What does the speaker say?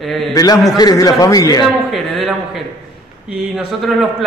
De las mujeres de la familia. De las mujeres, de las mujeres. Y nosotros los